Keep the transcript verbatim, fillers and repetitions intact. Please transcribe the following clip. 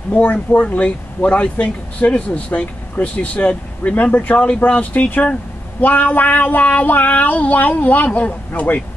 More importantly, what I think citizens think, Christie said. Remember Charlie Brown's teacher? Wow, wow, wow, wow, wow, wow. No, wait.